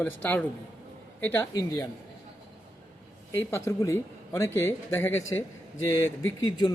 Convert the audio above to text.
Star Ruby, এটা Indian. এই পাথরগুলি অনেকে দেখা গেছে যে বিক্রির জন্য।